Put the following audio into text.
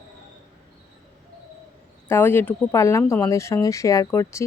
তাও যেটুকু পারলাম তোমাদের সঙ্গে শেয়ার করছি।